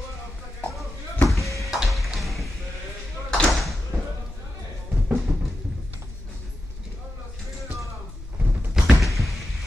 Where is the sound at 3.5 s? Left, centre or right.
Centre.